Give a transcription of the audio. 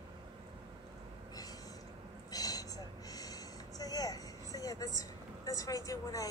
So yeah, that's what I do when I.